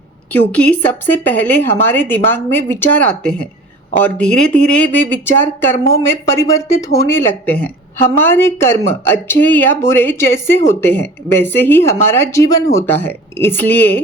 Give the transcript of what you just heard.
क्योंकि सबसे पहले हमारे दिमाग में विचार आते हैं और धीरे धीरे वे विचार कर्मों में परिवर्तित होने लगते हैं। हमारे कर्म अच्छे या बुरे जैसे होते हैं, वैसे ही हमारा जीवन होता है। इसलिए।